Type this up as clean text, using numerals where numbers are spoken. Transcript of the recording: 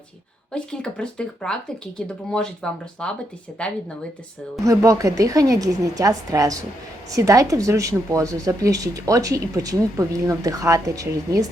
Ось кілька простих практик, які допоможуть вам розслабитися та відновити сили. Глибоке дихання для зняття стресу. Сідайте в зручну позу, заплющіть очі і почніть повільно вдихати через ніс.